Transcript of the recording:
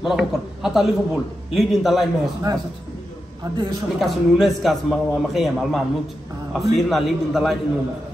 Ma noqon karo. Hataa Liverpool leading the line ma haysato. Ma haysato. Haddii hesho. Ninkaas Nuneskaas waa maqan yahay maalmahan, moogta. Waa fiirinaa leading the line inuu noqdo.